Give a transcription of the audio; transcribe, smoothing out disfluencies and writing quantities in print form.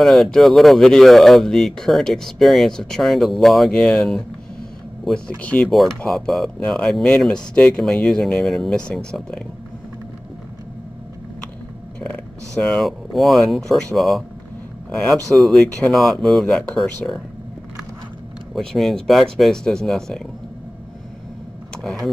I'm going to do a little video of the current experience of trying to log in with the keyboard pop-up. Now, I made a mistake in my username and I'm missing something. Okay, so one, first of all, I absolutely cannot move that cursor, which means backspace does nothing. I haven't